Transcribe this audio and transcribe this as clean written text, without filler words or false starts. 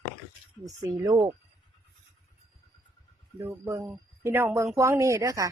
มีสี่ลูก ดูเบิ่ง พี่น้องเบิ่งพวงนี้เด้อค่ะ